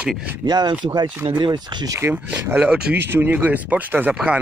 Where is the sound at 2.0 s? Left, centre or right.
Right.